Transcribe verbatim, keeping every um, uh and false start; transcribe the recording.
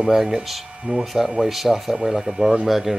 Magnets north that way, south that way, like a bar magnet.